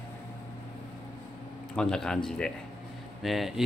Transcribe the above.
こんな感じで。ね。